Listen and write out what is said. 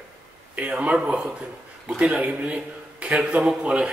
এই আমাৰ বয়সতে গোটেই লাগি পিনি খেৰকুটা মোক কোৱা নাই।